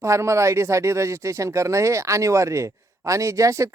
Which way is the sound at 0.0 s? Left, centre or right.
Right.